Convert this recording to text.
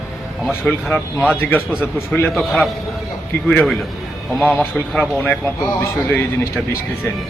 আমার শরীর খারাপ, মা জিজ্ঞাসা করছে, তোর শরীর এত খারাপ কি করে হইল? ও মা, আমার শরীর খারাপ অনেক একমাত্র উদ্দেশ্য হইলো এই জিনিসটা, বিষ খেয়েছি আমি।